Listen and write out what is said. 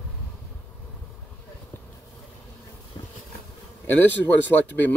And this is what it's like to be a